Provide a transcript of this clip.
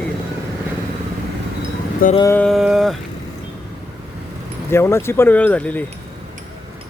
तर जेवणाची पण वेळ झालेली आहे.